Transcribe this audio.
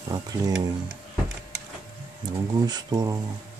Проклеиваем другую сторону.